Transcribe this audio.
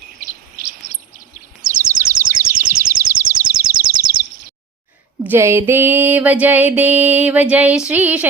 जय देव जय देव जय Shri.